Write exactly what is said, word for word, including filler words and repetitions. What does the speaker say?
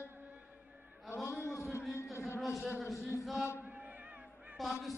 अवामी मुस्लिम league के सरबराह शेख रशीद साहब, पाकिस्तान।